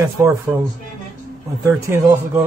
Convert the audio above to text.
Transformer from 113 is also